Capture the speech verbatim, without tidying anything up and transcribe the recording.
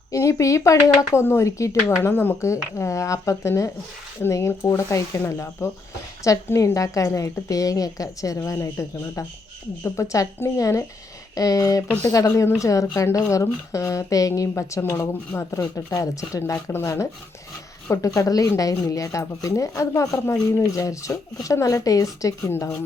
ഇനിയിപ്പോൾ ഈ പണികളൊക്കെ ഒന്ന് ഒരുക്കിയിട്ട് വേണം നമുക്ക് അപ്പത്തിന് എന്തെങ്കിലും കൂടെ കഴിക്കണമല്ലോ. അപ്പോൾ ചട്നി ഉണ്ടാക്കാനായിട്ട് തേങ്ങയൊക്കെ ചിരവാനായിട്ട് നിൽക്കണം കേട്ടോ. ഇതിപ്പോൾ ചട്നി ഞാൻ പൊട്ടുകടലയൊന്നും ചേർക്കാണ്ട് വെറും തേങ്ങയും പച്ചമുളകും മാത്രം ഇട്ടിട്ട് അരച്ചിട്ടുണ്ടാക്കുന്നതാണ്. പൊട്ടുകടല ഉണ്ടായിരുന്നില്ല കേട്ടോ. അപ്പോൾ പിന്നെ അത് മാത്രം മതിയെന്ന് വിചാരിച്ചു. പക്ഷെ നല്ല ടേസ്റ്റൊക്കെ ഉണ്ടാവും.